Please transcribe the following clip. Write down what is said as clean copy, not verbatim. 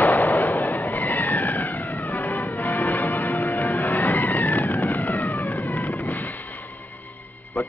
But